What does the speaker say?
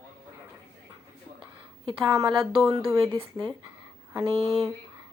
इथं आम्हाला दोन दुवे दिसले आणि.